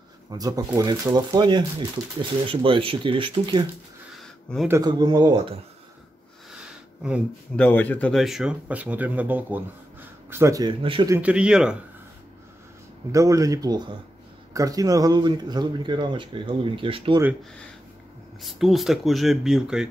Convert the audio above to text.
Вот запакованные в целлофане. Их тут, если не ошибаюсь, 4 штуки. Ну, это как бы маловато. Ну, давайте тогда еще посмотрим на балкон. Кстати, насчет интерьера довольно неплохо. Картина с голубенькой рамочкой, голубенькие шторы, стул с такой же обивкой.